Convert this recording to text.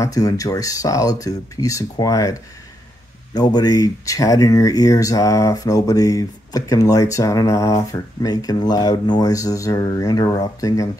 To enjoy solitude, peace and quiet. Nobody chatting your ears off, nobody flicking lights on and off or making loud noises or interrupting. And